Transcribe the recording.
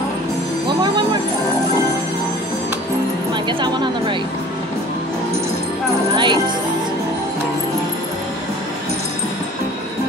One more, one more. Come on, get that one on the right. Nice.